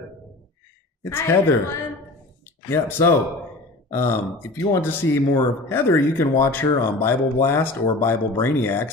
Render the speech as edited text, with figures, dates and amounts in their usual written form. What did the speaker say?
It's Heather. Everyone. Yep. So if you want to see more of Heather, you can watch her on Bible Blast or Bible Brainiacs.